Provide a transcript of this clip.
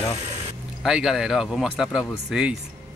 Aí, galera, ó, vou mostrar pra vocês.